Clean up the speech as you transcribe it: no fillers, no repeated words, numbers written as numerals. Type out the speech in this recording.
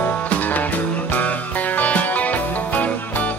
(no speech)